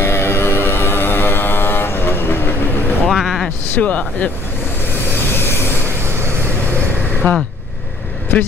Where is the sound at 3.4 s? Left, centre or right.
Left.